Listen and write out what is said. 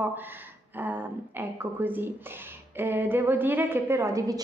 Ecco così. Devo dire che però di